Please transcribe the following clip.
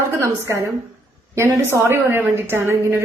എല്ലാവർക്കും നമസ്കാരം. ഞാനൊരു സോറി പറയാൻ വേണ്ടിയിട്ടാണ് ഇങ്ങനെ.